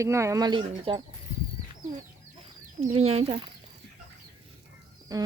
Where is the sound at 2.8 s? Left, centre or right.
Right.